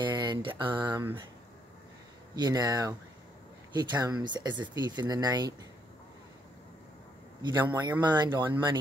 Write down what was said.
And, you know, he comes as a thief in the night. You don't want your mind on money.